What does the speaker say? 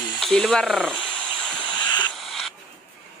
Silver.